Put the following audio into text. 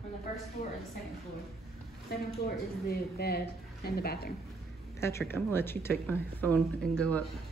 From the first floor or the second floor. Second floor is the bed and the bathroom. Patrick, I'm gonna let you take my phone and go up.